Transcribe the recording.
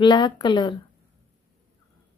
Black color.